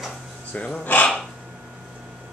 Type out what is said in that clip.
Say hello.